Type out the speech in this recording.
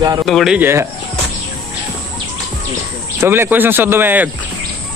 तो बड़ी गया। तो बोले क्वेश्चन सोध्दो मैं एक।